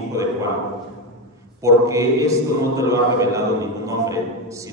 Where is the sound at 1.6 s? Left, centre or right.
Centre.